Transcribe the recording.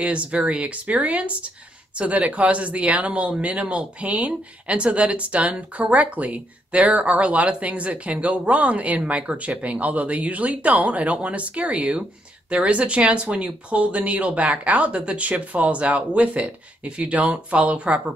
Is very experienced, so that it causes the animal minimal pain, and so that it's done correctly. There are a lot of things that can go wrong in microchipping, although they usually don't. I don't want to scare you. There is a chance when you pull the needle back out that the chip falls out with it if you don't follow proper